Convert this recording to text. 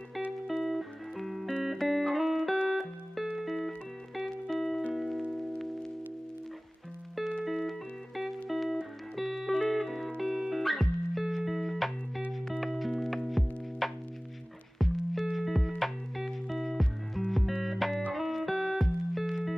(no speech)